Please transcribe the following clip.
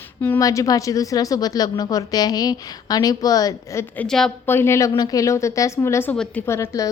माझी भाची दुसऱ्यासोबत लग्न करते आहे आणि ज्या पहिले लग्न केलं होतं त्याच मुलासोबत ती परत.